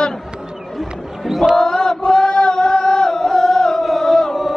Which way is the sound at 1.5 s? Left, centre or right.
Left.